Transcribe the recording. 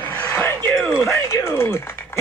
Thank you, thank you.